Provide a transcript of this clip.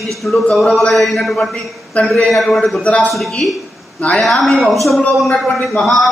శ్రీకృష్ణుడు కౌరవుల అయినటువంటి తండ్రి అయినటువంటి ధృతరాష్ట్రుడికి, నాయనా, మీ వంశంలో ఉన్నటువంటి మహా